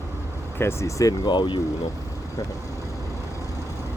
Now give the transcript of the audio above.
แค่4 เส้นก็เอาอยู่เนาะ